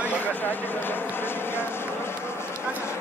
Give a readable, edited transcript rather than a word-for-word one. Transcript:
Bagas aja.